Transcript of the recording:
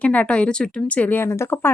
കേട്ടോ, അതിന് ചുറ്റും ചെളിയാണ്. ഇതൊക്കെ.